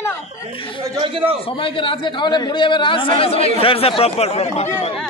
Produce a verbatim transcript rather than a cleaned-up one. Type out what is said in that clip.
সবাইকে রাজকে খাওয়ালে মরে যাবে রাজ। সবাই সবাই। Sir sir proper proper.